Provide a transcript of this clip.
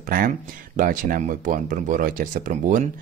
1975ដល់ឆ្នាំ1979។